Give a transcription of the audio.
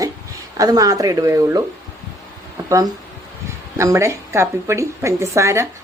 അത് മാത്രമേ ഇടുകയുള്ളൂ. അപ്പം നമ്മുടെ കാപ്പിപ്പൊടി, പഞ്ചസാര,